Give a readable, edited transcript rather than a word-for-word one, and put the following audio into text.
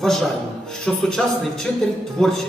Вважаю, що сучасний вчитель творчий.